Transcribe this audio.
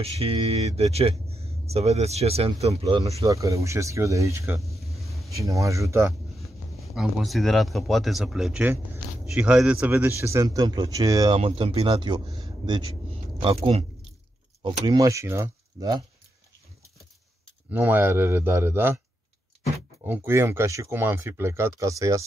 Și de ce? Să vedeți ce se întâmplă. Nu știu dacă reușesc eu de aici, că cine m-a ajutat. Am considerat că poate să plece și haideți să vedeți ce se întâmplă, ce am întâmpinat eu. Deci, acum oprim mașina, da? Nu mai are redare, da? O încuiem ca și cum am fi plecat ca să iasă.